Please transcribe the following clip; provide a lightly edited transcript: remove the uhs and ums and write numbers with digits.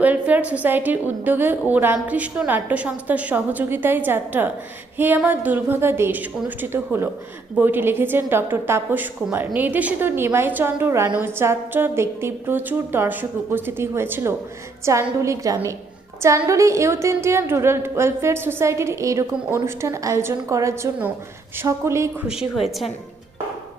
Welfare সোসাইটির উদ্যোগে ও রামকৃষ্ণ নাট্য সংস্থার সহযোগিতায় যাত্রা হে আমার দুর্ভাগা দেশ অনুষ্ঠিত হলো। বইটি লিখেছেন ডক্টর তাপস কুমার, নির্দেশিত নিমাইচন্দ্র রানু। যাত্রা দেখতে প্রচুর দর্শক উপস্থিতি হয়েছিল চান্ডুলি গ্রামে। চান্ডুলি youth Indian rural welfare সোসাইটির এইরকম অনুষ্ঠান আয়োজন করার জন্য সকলেই খুশি হয়েছেন।